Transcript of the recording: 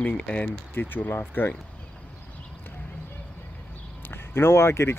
And get your life going. You know why I get